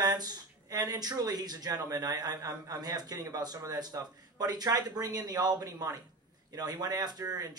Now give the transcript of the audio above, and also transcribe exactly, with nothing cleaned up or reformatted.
And, and truly, he's a gentleman. I, I, I'm, I'm half kidding about some of that stuff. But he tried to bring in the Albany money. You know, he went after and